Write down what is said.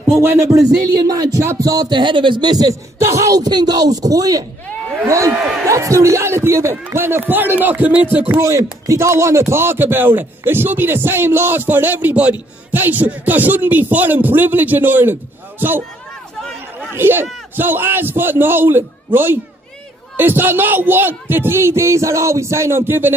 But when a Brazilian man chops off the head of his missus, the whole thing goes quiet. Right? That's the reality of it. When a foreigner commits a crime, they don't want to talk about it. It should be the same laws for everybody. There shouldn't be foreign privilege in Ireland. So, yeah. So as for Nolan, right? Is there not one? The TDs are always saying I'm giving